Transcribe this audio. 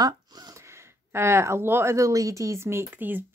A lot of the ladies make these